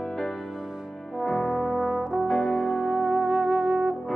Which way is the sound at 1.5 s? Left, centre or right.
Centre.